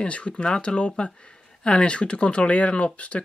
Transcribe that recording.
Eens goed na te lopen en eens goed te controleren op stukken.